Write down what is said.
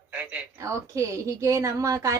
ಆಯ್ತಾಯ್ತು. ಓಕೆ, ಹೀಗೆ ನಮ್ಮ ಕಾರ್ಯ.